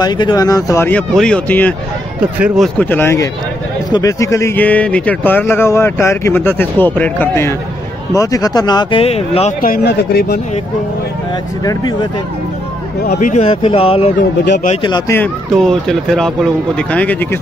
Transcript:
Bike जो है ना सवारियाँ पूरी होती हैं तो फिर वो इसको चलाएंगे। इसको बेसिकली ये नीचे टायर लगा हुआ है, टायर की मदद से इसको ऑपरेट करते हैं। बहुत ही ख़तरनाक है। लास्ट टाइम ना तकरीबन एक दो एक्सीडेंट भी हुए थे। तो अभी जो है फ़िलहाल जो जब बाइक चलाते हैं तो चलो फिर आपको लोगों को दिखाएंगे जी किस।